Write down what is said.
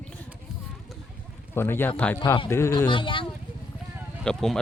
ขออนุญาตถ่ายภาพเด้อ กับผม